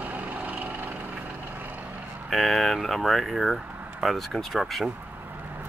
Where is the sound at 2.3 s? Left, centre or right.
Centre.